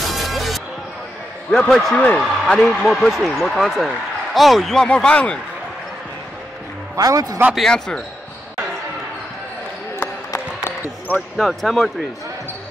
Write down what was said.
We gotta put you in. I need more pushing, more content. Oh, you want more violence? Violence is not the answer. Or no, 10 more threes.